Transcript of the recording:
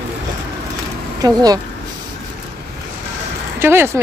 Чого? Чого я сміюся?